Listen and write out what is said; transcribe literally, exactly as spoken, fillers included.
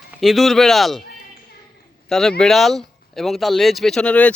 ইঁদুর বেড়াল, তার বেড়াল এবং তার লেজ পেছনে রয়েছে।